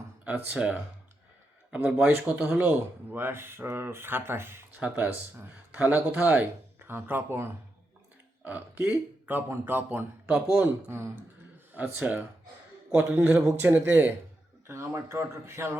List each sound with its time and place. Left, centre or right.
0.3 s speech: centre; by 11.1 s right
11.7 s a man's voice: right
13.6 s speech: right
14.7 s speech: right